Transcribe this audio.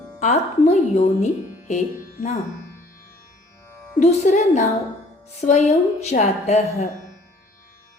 आत्मयोनी हे नाव. दुसरं नाव स्वयंजातः.